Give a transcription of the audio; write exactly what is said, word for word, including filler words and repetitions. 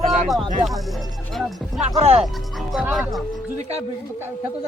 না করে। যদি খেতে।